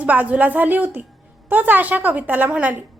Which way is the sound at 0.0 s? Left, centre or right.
Centre.